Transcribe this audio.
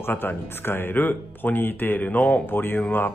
方に使えるポニーテールのボリュームアッ